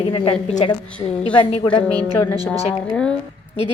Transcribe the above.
అనిపించడం, ఇవన్నీ కూడా మీ ఇంట్లో ఉన్న శుభశక్తి. ఇది.